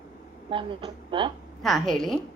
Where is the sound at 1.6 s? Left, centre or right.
Centre.